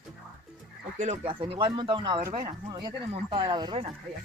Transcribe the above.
O qué es lo que hacen. Igual montan una verbena. Bueno, ya tienen montada la verbena.